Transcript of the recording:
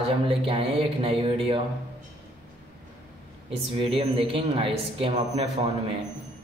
आज हम लेके आए हैं एक नई वीडियो। इस वीडियो में देखेंगे इसके हम अपने फ़ोन में।